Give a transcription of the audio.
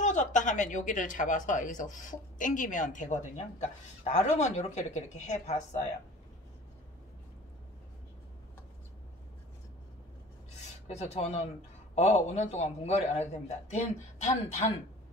틀어졌다 하면 여기를 잡아서 여기서 훅 당기면 되거든요. 그러니까 나름은 이렇게 이렇게 이렇게 해봤어요. 그래서 저는 5년 동안 분갈이 안 해도 됩니다. 단.